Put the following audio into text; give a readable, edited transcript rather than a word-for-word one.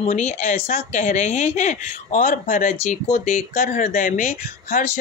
मुनि ऐसा कह रहे हैं और भरत जी को देखकर हृदय में हर्ष।